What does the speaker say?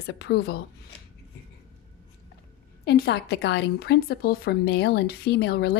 Approval. In fact, the guiding principle for male and female